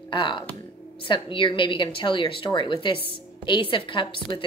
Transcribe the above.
You're maybe going to tell your story with this Ace of Cups with